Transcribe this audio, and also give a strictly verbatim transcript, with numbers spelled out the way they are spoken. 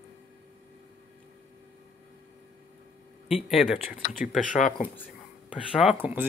I E D četiri, znači pešakom uzimamo. Pešakom uzimamo.